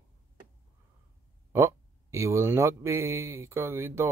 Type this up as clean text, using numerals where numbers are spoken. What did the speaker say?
Oh, he will not be, because he